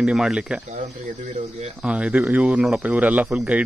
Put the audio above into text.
ಮಾಡಲಿಕ್ಕೆ. ಇದು ಇವ್ರು ನೋಡಪ್ಪ, ಇವರೆಲ್ಲ ಫುಲ್ ಗೈಡ್.